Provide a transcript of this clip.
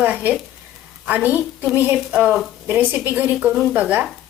आहेत आणि तुम्ही हे रेसिपी घरी करून बघा.